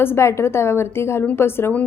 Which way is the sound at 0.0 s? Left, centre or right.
Left.